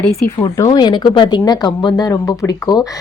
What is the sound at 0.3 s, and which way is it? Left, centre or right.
A woman's voice, left.